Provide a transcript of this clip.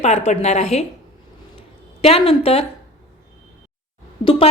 पार पडणार आहे. त्यानंतर दुपार.